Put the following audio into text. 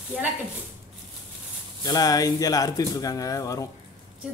இலைக்கட்டு. இலை இந்தியாவில் அறுத்துக்கிட்டு இருக்காங்க, வரும்.